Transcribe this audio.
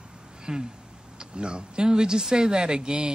No. Then would you say that again?